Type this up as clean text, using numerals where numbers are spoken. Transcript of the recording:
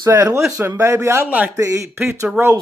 Said, listen, baby, I like to eat pizza rolls.